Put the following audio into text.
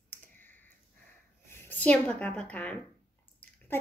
Всем пока-пока.